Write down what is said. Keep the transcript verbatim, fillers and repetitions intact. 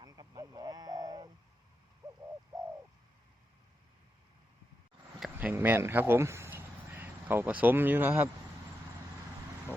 ครับมันมัน กับแห่งแม่นครับผม เขาผสมอยู่นะครับ เขา